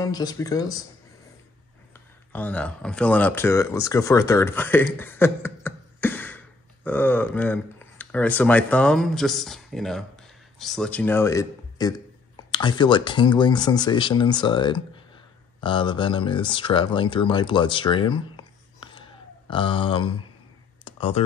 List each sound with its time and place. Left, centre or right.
0.0 s speech: centre
2.3 s speech: centre
20.8 s a sound: centre